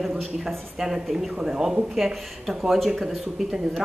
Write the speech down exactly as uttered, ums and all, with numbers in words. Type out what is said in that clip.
Pedagoških asistenata i njihove obuke, takođe kada su u pitanju.